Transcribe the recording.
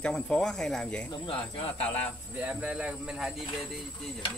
Trong thành phố hay làm vậy? Đúng rồi, đó là tào lao. Vì em đây là mình hay đi về thì giống.